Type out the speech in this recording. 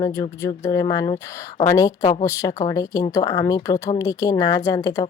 যুগ যুগ ধরে মানুষ অনেক তপস্যা করে, কিন্তু আমি প্রথম দিকে না জানতে।